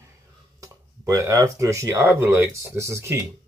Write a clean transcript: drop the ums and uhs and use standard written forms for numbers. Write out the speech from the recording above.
But after she ovulates, this is key.